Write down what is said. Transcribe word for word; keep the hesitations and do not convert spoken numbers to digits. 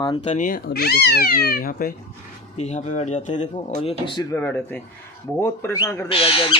मानता नहीं है। और ये देखो गाइस, ये यहाँ पे ये यहाँ पे बैठ जाते हैं देखो, और ये किस सिर पे बैठ जाते हैं, बहुत परेशान करते हैं गाइस यार।